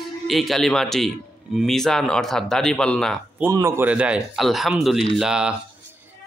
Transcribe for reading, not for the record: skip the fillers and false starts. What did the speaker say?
এই কালিমাটি মিজান অর্থাৎ দাড়িপাল্লা পূর্ণ করে দেয়। আলহামদুলিল্লাহ।